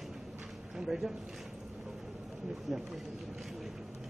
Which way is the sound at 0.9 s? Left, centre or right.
Centre.